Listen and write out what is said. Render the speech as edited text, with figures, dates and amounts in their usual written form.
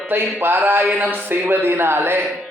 பாராயணம் செய்வதினாலே.